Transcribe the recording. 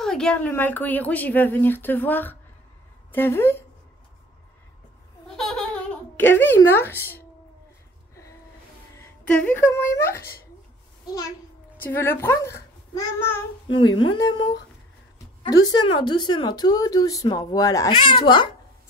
Regarde le malcolis rouge, il va venir te voir. T'as vu? T'as vu, il marche. T'as vu comment il marche? Tu veux le prendre? Maman. Oui, mon amour. Doucement, doucement, tout doucement. Voilà, assis-toi.